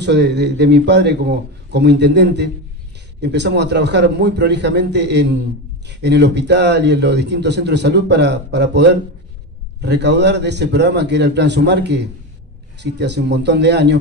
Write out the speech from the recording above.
De mi padre como intendente, empezamos a trabajar muy prolijamente en el hospital y en los distintos centros de salud para poder recaudar de ese programa que era el Plan Sumar, que existe hace un montón de años.